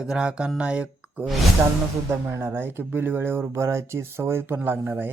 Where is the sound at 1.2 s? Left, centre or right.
Centre.